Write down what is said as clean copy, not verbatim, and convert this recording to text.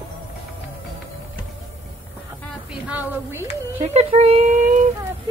Happy Halloween! Trick or treat!